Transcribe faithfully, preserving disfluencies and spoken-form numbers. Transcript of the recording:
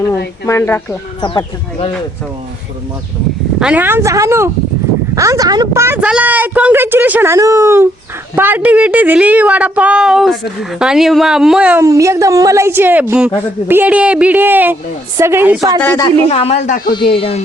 मान राखला चपाती. आणि आमचा हानू आमचा हानू पास झालाय. कॉंग्रॅच्युलेशन हानू. पार्टी बिर्टी दिली, वडापाव आणि म- म- एकदम मलाईचे पेढे बिडे सगळे पार्टी केली. आम्हाला दाखवते.